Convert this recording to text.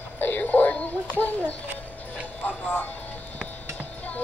Are you recording? I'm recording. I'm not.